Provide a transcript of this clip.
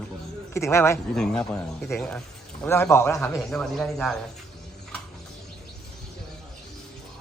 คิดถึงแม่ไหม คิดถึงครับ คิดถึงอ่ะไม่ต้องให้บอกนะหันไม่เห็นด้วยวันนี้ได้นิชาเลย